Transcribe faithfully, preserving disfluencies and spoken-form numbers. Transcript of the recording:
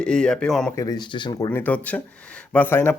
এই অ্যাপেও আমাকে রেজিস্ট্রেশন করে নিতে হচ্ছে বা সাইন আপ।